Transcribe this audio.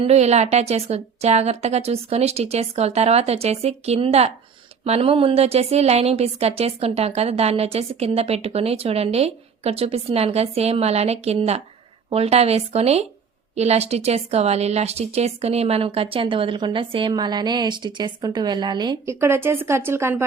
రెండు ఇలా అటాచ్ చేసుకో జాగ్రత్తగా చూసుకొని స్టిచ్ చేసుకోవాలి. తర్వాత వచ్చేసి కింద మనము ముందు వచ్చేసి lining piece cut చేసుకుంటాం కదా, దాన్ని వచ్చేసి కింద పెట్టుకుని చూడండి ఇక్కడ చూపిస్తున్నాను కదా, సేమ్ అలానే కింద ఉల్టా వేసుకొని ఇలా స్టిచ్ చేసుకోవాలి. ఇలా స్టిచ్ చేసుకుని మనం ఖర్చు ఎంత వదులుకుంటా సేమ్ అలానే స్టిచ్ చేసుకుంటూ వెళ్ళాలి. ఇక్కడ వచ్చేసి ఖర్చులు.